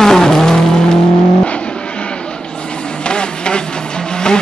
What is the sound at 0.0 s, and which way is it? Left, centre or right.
Vehicle, centre.